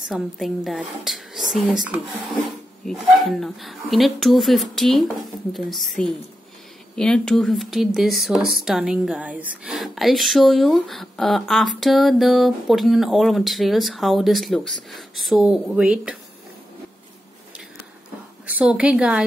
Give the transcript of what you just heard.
Something that seriously you cannot. In a 250, you can see. In a 250, this was stunning, guys. I'll show you after the putting in all materials how this looks. So wait. So okay guys.